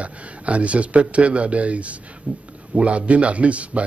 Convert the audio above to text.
And it's expected that there will have been at least by